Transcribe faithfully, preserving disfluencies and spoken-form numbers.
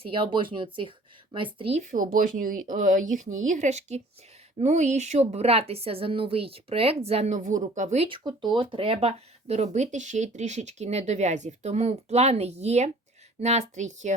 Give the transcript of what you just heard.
Я обожнюю цих майстрів, обожнюю е, їхні іграшки. Ну і щоб братися за новий проєкт, за нову рукавичку, то треба доробити ще й трішечки недов'язів. Тому плани є, настрій.